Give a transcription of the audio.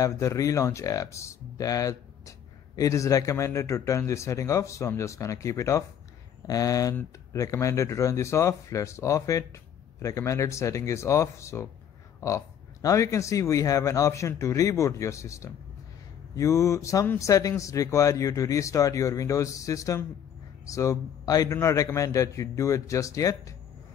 Have the relaunch apps that it is recommended to turn this setting off, so I'm just gonna keep it off. And recommended to turn this off, let's off it. Recommended setting is off, so off. Now you can see we have an option to reboot your system. Some settings require you to restart your Windows system, so I do not recommend that you do it just yet.